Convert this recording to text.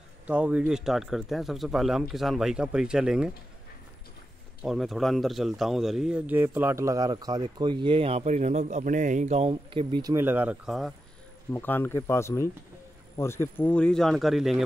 तो आओ video start करते हैं। सबसे पहले हम किसान भाई का परिचय लेंगे और मैं थोड़ा अंदर चलता हूँ उधर ही। ये प्लाट लगा रखा, देखो ये यहाँ पर इन्होंने अपने यहीं गांव के बीच में लगा रखा, मकान के पास में ही, और उसकी पूरी जानकारी लेंगे।